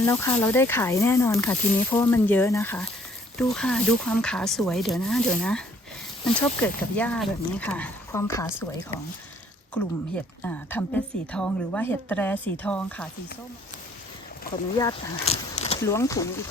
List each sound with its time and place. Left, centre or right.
0.0 s a woman's voice: centre
10.4 s a woman's voice: centre
14.8 s speech: centre
15.8 s speech: centre